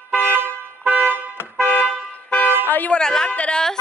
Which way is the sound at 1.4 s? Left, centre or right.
Left.